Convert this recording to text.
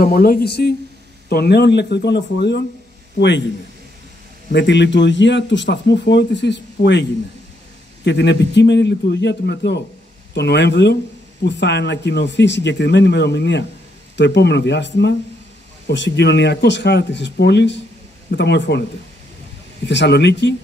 Δρομολόγηση των νέων ηλεκτρικών λεωφορείων που έγινε, με τη λειτουργία του σταθμού φόρτισης που έγινε και την επικείμενη λειτουργία του μετρό το Νοέμβριο, που θα ανακοινωθεί συγκεκριμένη ημερομηνία το επόμενο διάστημα, ο συγκοινωνιακός χάρτης της πόλης μεταμορφώνεται. Η Θεσσαλονίκη.